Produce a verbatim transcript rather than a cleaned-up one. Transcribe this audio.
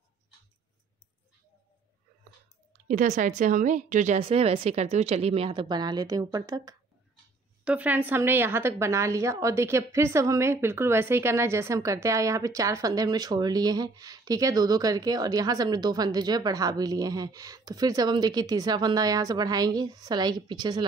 इधर साइड से हमें जो जैसे है वैसे करते हुए चलिए हम यहाँ तक बना लेते हैं ऊपर तक। तो फ्रेंड्स हमने यहाँ तक बना लिया और देखिए फिर सब हमें बिल्कुल वैसे ही करना है जैसे हम करते हैं। यहाँ पे चार फंदे हमने छोड़ लिए हैं, ठीक है, दो दो करके, और यहाँ से हमने दो फंदे जो है बढ़ा भी लिए हैं। तो फिर जब हम देखिए तीसरा फंदा यहाँ से बढ़ाएंगे, सिलाई के पीछे से।